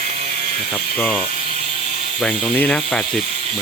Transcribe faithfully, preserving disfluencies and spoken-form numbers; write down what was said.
นะครับก็ แหว่งตรงนี้นะ แปดสิบ